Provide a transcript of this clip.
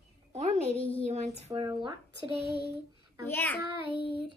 Or maybe he went for a walk today outside.